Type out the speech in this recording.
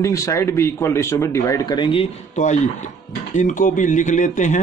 Side भी equal ratio में divide करेंगी। तो आइए इनको भी लिख लेते हैं।